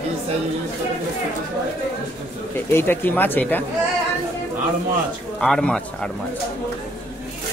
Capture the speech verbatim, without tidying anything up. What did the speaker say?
এইটা কি মাছ? এটা আর মাছ। আর মাছ, আর মাছ।